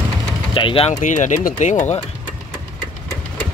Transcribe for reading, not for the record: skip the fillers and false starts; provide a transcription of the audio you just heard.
Chạy ra tí là đếm từng tiếng một á.